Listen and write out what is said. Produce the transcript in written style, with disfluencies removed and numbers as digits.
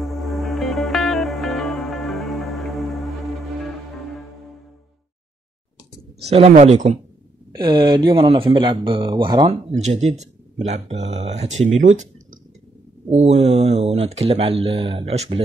السلام عليكم. اليوم رانا في ملعب وهران الجديد، ملعب هدفي ميلود، ونتكلم على العشب.